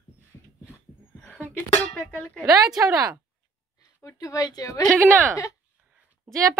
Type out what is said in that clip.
किछो फेकलकै। रे छौड़ा। उठबै छै। ठीक ना जे।